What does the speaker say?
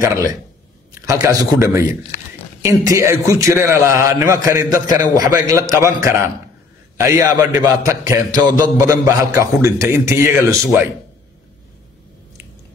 Garleh halkaasi ku dhameeyeen. Intii ay ku jireen lahaa nimankani dadkani waxbay la qaban karaan ayaaba dhibaato keentay oo dad badan baa halkaa ku dhintay intii iyaga la sugayay.